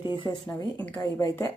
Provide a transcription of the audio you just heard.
తీసేసినవి. ఇంకా ఇవైతే.